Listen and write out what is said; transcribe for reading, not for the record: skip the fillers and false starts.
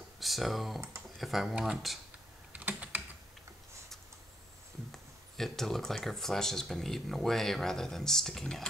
So if I want it to look like her flesh has been eaten away rather than sticking